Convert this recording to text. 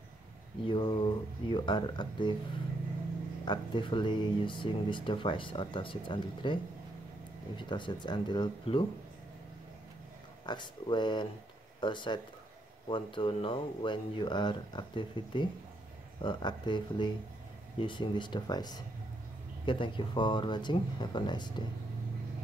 you are actively using this device, or tap switch until gray. If you tap switch until blue, ask when a site want to know when you are actively using this device. Okay, thank you for watching. Have a nice day.